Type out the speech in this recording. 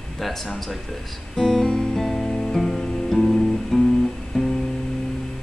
That sounds like this.